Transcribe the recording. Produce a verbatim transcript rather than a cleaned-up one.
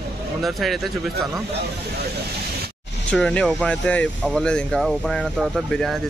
ముందర సైడ్ అయితే చూపిస్తాను చూడండి. ఓపెన్ అయితే అవ్వలేదు ఇంకా. ఓపెన్ అయిన తర్వాత బిర్యానీ.